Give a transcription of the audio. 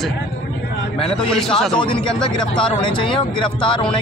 मैंने तो यही कहा 2 दिन के अंदर गिरफ्तार होने चाहिए और गिरफ्तार होने।